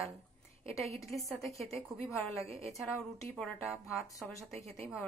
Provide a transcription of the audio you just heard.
এটা ইডলির সাথে খেতে খুবই ভালো লাগে। এছাড়াও রুটি, পরোটা, ভাত সবের সাথে খেতেই ভালো।